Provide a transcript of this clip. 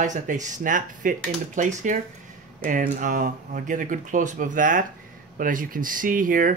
That they snap fit into place here, and I'll get a good close-up of that. But as you can see here,